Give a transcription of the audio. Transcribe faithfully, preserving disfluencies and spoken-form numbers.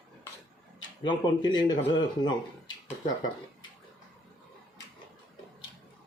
ลองปนกินเองนะครับเด้อพี่น้องแซ่บครับ